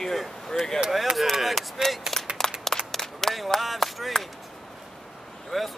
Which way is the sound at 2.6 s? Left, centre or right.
Centre.